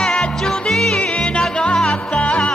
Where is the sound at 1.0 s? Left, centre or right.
Left.